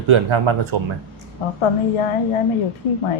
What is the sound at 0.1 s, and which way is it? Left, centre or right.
Speech, right.